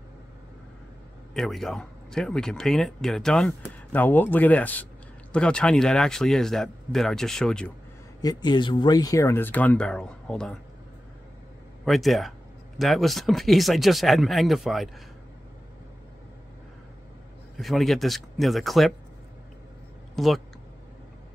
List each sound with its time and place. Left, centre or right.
1.3 s speech: centre
8.2 s speech: centre
11.8 s speech: centre
17.6 s speech: centre
20.2 s speech: centre